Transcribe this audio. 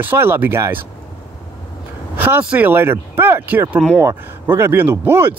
So I love you guys. I'll see you later. Back here for more. We're going to be in the woods.